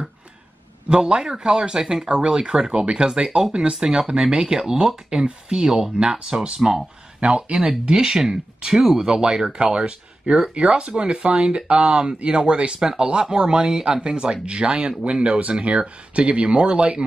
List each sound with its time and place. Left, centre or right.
0.8 s speech: right
7.8 s speech: centre